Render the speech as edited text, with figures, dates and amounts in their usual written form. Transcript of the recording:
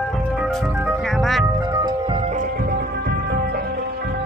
หน้าบ้าน